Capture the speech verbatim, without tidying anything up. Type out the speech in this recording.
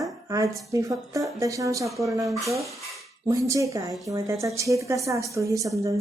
आज मी फक्त दशांश अपूर्णांक म्हणजे काय किंवा त्याचा छेद कसा असतो हे समजावून.